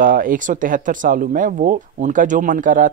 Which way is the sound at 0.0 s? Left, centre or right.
Right.